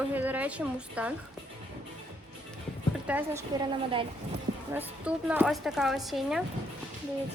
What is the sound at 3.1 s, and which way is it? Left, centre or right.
Speech, centre.